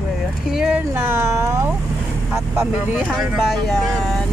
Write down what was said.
We're here now at Pamilihang Bayan.